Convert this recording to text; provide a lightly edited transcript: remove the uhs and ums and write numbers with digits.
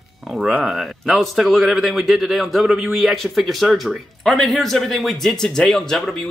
All right. Now let's take a look at everything we did today on WWE Action Figure Surgery. All right, man, here's everything we did today on WWE.